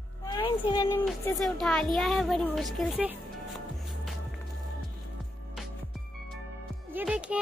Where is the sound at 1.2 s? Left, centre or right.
Centre.